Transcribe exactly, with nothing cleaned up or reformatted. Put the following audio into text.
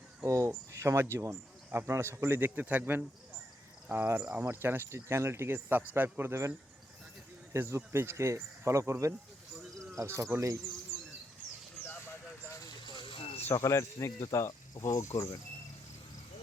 ও সমাজ জীবন। আপনারা সকলেই দেখতে থাকবেন আর আমার চ্যানেলটি চ্যানেলটিকে সাবস্ক্রাইব করে দেবেন, ফেসবুক পেজকে ফলো করবেন আর সকলেই সকালের স্নিগ্ধতা উপভোগ করবেন।